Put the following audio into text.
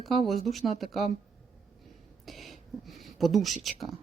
Така воздушна така подушечка.